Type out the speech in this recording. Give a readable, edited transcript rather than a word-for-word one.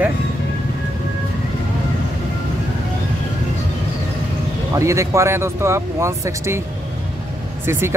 है। और ये देख पा रहे हैं दोस्तों आप 160 सीसी का।